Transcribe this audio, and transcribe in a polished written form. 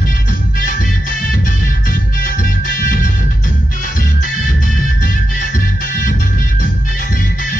(no speech)